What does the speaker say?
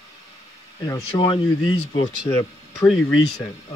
And I'm showing you these books here, pretty recent.